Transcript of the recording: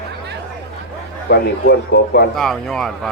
ฟังนี่ควรกบก่อน เต้ายอด